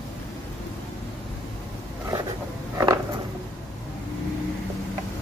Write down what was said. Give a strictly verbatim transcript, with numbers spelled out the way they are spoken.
(no speech)